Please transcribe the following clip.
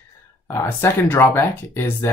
A second drawback is that